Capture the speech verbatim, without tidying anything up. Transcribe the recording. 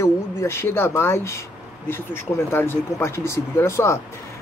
Já chega mais, deixa seus comentários aí, compartilha esse vídeo. Olha só.